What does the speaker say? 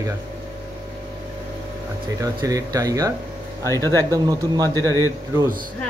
আচ্ছা, এটা হচ্ছে রেড টাইগার। আর এটা তো একদম নতুন মাছ, যেটা রেড রোজ।